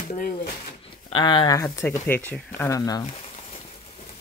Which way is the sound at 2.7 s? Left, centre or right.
Left.